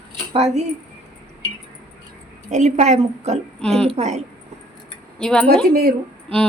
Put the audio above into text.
10 ఎల్లిపాయ ముక్కలు, ఎల్లిపాయలు, ఇవన్నీ కొత్తిమీర.